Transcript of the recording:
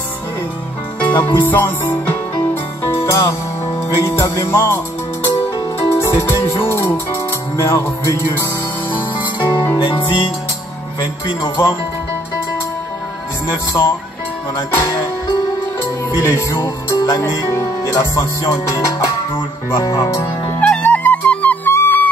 La puissance, car véritablement, c'est un jour merveilleux. Lundi 28 novembre 1991, puis le jour, l'année de l'ascension de Abdul Baha.